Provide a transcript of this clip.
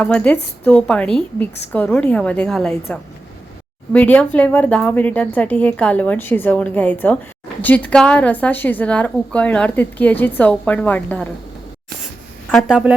त्यामध्येच तो पाणी मिक्स करून ह्यामध्ये घालायचा. मीडियम फ्लेमवर 10 मिनिटांसाठी हे कालवण शिजवून घ्यायचं. जितका रसा शिजणार, उकळणार, तितकी याची चव पण वाढणार. आता आपल्याला.